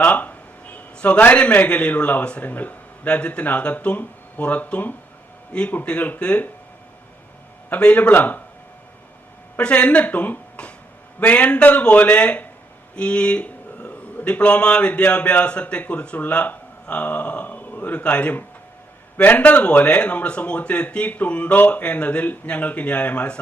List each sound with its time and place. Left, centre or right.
0.0 s a sound: left
1.2 s a man's voice: left
5.8 s a man's voice: left
7.7 s a man's voice: left
8.1 s speech: left
9.6 s a man's voice: left
19.1 s a man's voice: left
19.4 s a man's voice: left